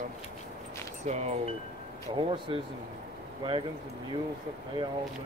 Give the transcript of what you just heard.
So the horses and wagons and mules, they all